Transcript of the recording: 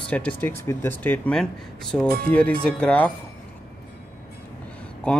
Statistics with the statement. So here is a graph.